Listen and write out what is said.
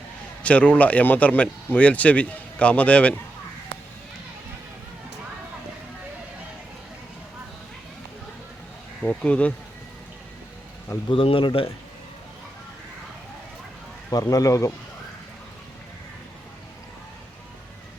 ചെറുള, യമധർമ്മൻ, മുയൽച്ചെവി, കാമദേവൻ. നോക്കൂ, ഇത് അത്ഭുതങ്ങളുടെ വർണ്ണലോകം.